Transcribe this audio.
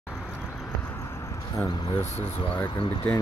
And this is why it can be dangerous.